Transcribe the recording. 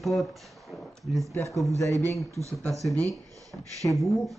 Potes, j'espère que vous allez bien, que tout se passe bien chez vous.